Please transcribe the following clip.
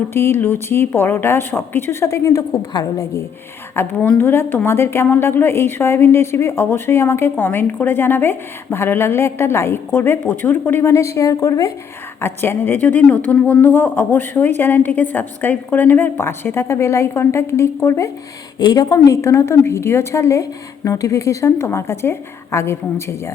রুটি, লুচি, পরোটা সব কিছুর সাথে কিন্তু খুব ভালো লাগে। আর বন্ধুরা, তোমাদের কেমন লাগলো এই সয়াবিন রেসিপি অবশ্যই আমাকে কমেন্ট করে জানাবে। ভালো লাগলে একটা লাইক করবে, প্রচুর পরিমাণে শেয়ার করবে। আর চ্যানেলে যদি নতুন বন্ধু হও অবশ্যই চ্যানেলটিকে সাবস্ক্রাইব করে নেবে আর পাশে থাকা বেল আইকনটা ক্লিক করবে। এই রকম নিত্য নতুন ভিডিও ছাড়লে নোটিফিকেশান তোমার কাছে আগে পৌঁছে যায়।